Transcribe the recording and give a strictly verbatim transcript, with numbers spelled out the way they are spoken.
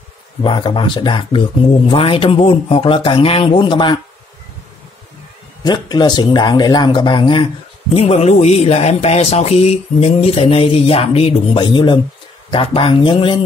Và các bạn sẽ đạt được nguồn vài trăm vôn hoặc là cả ngàn vôn các bạn. Rất là xứng đáng để làm các bạn nha. Nhưng vẫn lưu ý là ampere sau khi nhân như thế này thì giảm đi đúng bấy nhiêu lần. Các bạn nhân lên.